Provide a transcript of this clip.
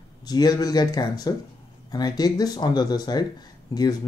GL will get cancelled, and I take this on the other side, gives me.